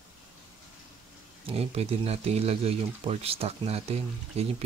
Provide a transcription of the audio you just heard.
Ngayon, pwede natin ilagay yung pork stock natin. Yan yung